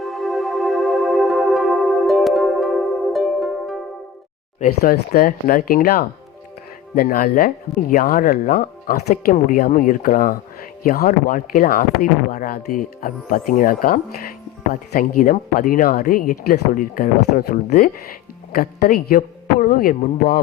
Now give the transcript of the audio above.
Sister, நல்லா இருக்கீங்களா? இந்த நாளில் யாரெல்லாம் அசைக்க முடியாமல் இருக்கலாம், யார் வாழ்க்கையில் அசைவு வராது அப்படின்னு பார்த்தீங்கன்னாக்கா, சங்கீதம் 16:8 சொல்லியிருக்காரு. வசனம் சொல்லுது, கர்த்தரை எப்பொழுதும் என் முன்பாக.